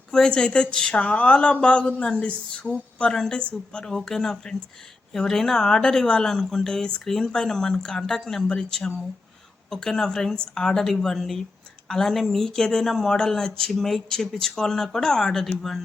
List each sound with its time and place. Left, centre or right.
0.1 s speech: centre